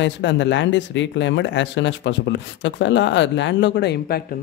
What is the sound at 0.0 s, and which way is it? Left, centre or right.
Speech, left.